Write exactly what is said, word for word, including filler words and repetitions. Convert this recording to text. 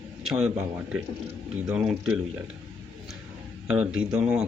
ခြောက်ရဲ့ပါဝါတစ်ဒီသုံးလုံးတစ်လို့ရိုက်တာ။အဲ့တော့ဒီသုံးလုံးက